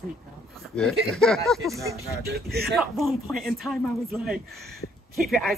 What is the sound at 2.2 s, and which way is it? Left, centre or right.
Speech, right.